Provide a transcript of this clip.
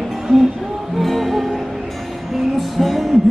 我想。